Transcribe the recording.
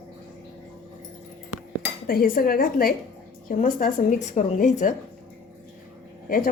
आता हे सगळं घातलं आहे, हे मस्त असं मिक्स करून घ्यायचं. याच्या.